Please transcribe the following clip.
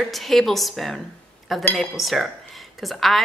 Tablespoon of the maple syrup, because I